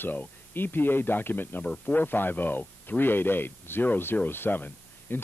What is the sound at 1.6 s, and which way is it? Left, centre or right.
Speech, left.